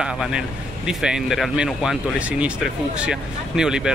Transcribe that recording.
Nel difendere almeno quanto le sinistre fucsia neoliberali.